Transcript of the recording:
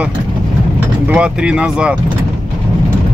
2-3 назад.